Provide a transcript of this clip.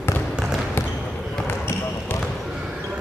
תודה רבה.